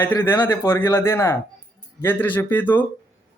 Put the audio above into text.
काहीतरी दे ना ते पोरगीला दे ना. घे त्रिशू, पी तू.